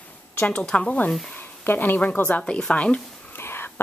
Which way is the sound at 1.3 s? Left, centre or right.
Left.